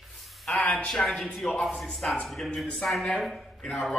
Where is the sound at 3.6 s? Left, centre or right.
Centre.